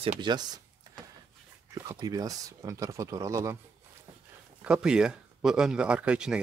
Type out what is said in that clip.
Yapacağız. Şu kapıyı biraz ön tarafa doğru alalım. Kapıyı bu ön ve arka içine.